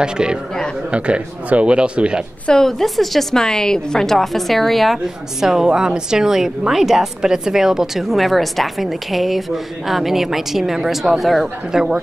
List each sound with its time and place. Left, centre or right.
0.0 s a woman's voice: centre
2.4 s a woman's voice: centre
5.0 s a woman's voice: centre
11.7 s a woman's voice: centre